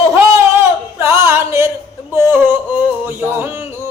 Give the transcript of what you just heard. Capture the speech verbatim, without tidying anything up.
প্রাণের বন্ধু।